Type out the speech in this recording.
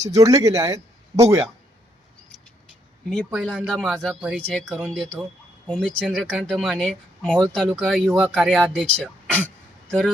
जोडले गेले आहेत, बघूया. मी पहिल्यांदा माझा परिचय करून देतो. उमेश चंद्रकांत माने, मोहोळ तालुका युवा कार्याध्यक्ष. तर.